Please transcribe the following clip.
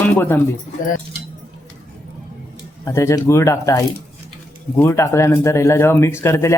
कोथिंबीर. आता याच्यात गूळ टाकता आई. गूळ टाकल्यानंतर याला जेव्हा मिक्स करतले.